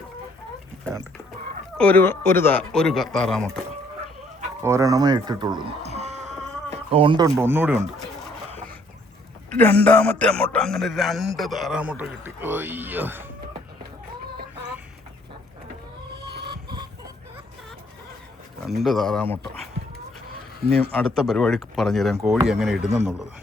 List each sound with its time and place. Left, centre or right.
1.8 s a man's voice: centre
4.6 s speech: centre
9.5 s a man's voice: centre
16.1 s vehicle: right
16.5 s chicken: centre
18.6 s a man's voice: centre
20.9 s a man's voice: centre